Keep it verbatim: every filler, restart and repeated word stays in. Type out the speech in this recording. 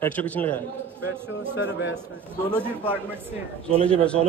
Pet show किसने लगाया? Pet show sir waste zoology department से। Zoology में।